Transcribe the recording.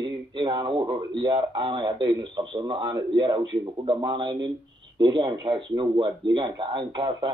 Inaana wuxuu ciyaar aanay haddaynu isqabsano aanay ciyaar hawsheenu ku dhammaanaynin. Deegaankaasina waa deegaanka caynkaasa.